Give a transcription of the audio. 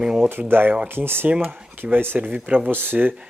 Tem um outro dial aqui em cima que vai servir para você